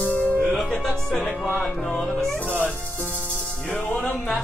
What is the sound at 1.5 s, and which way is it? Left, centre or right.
Music, left.